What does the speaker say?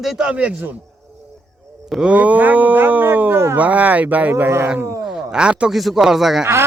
তো আমি একজন। ও ভাই ভাই ভাই, আর তো কিছু করার জায়গা।